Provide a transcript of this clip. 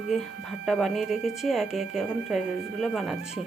ভাতটা বানিয়ে রেখেছি, একে একে এখন ফ্রাইড রাইসগুলো বানাচ্ছি।